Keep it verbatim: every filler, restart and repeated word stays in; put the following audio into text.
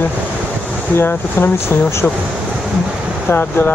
jelenetet, hanem iszonyú sok tárgyalás.